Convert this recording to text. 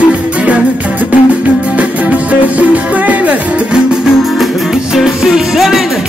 The blue, blue, blue suede shoes, baby. The blue, blue, blue suede shoes,